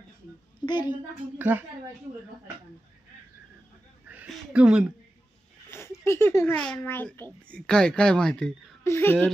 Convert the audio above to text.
घरी. का कमन? मला माहिती. काय काय माहिती तर.